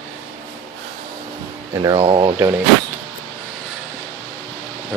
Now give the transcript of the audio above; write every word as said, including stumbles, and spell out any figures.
And they're all donates.